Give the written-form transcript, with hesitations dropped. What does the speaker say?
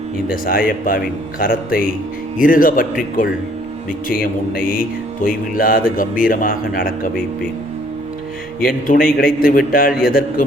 இந்த சாய்பாபாவின் கரத்தை இறுக பற்றிக்கொள். நிச்சயம் உன்னை தொய்வில்லாத கம்பீரமாக நடக்க வைப்பேன். என் துணை கிடைத்துவிட்டால் எதற்கும்.